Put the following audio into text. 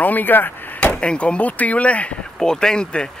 Económica en combustible, potente.